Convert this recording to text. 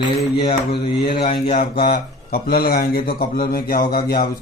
ये आपको ये लगाएंगे, आपका कपलर लगाएंगे तो कपलर में क्या होगा कि आप।